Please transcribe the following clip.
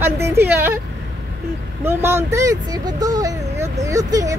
And then here, no mountains, even though you think.